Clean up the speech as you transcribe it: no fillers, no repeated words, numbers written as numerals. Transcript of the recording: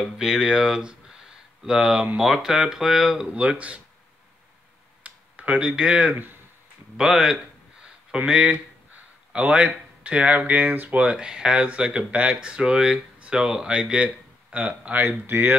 Videos. The multiplayer looks pretty good, but for me, I like to have games what has like a backstory, so I get an idea.